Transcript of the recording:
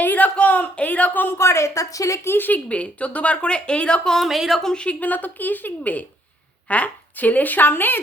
এইরকম এইরকম করে, তার ছেলে কি শিখবে? 14 বার করে এইরকম এইরকম শিখবে না তো কি শিখবে? হ্যাঁ, ছেলের সামনে।